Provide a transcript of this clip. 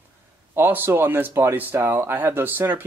Also on this body style, I have those center